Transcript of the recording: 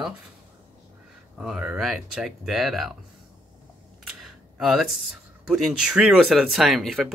Alright, check that out. Let's put in 3 rows at a time. If I put